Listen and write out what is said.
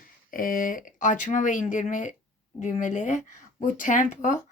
Açma ve indirme düğmeleri. Bu tempo.